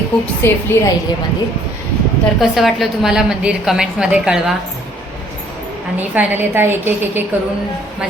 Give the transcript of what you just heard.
खूप सेफली राहील हे मंदिर. तर कसं वाटलं तुम्हाला मंदिर, कमेंटमध्ये कळवा. आणि फायनली आता एक एक एक एक करून माझ्या.